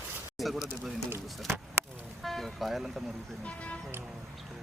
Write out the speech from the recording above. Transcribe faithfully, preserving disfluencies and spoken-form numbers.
కూడా దెబ్బతింటుంది సార్. ఇక కాయలంతా మురిగిపోయినాయి సార్.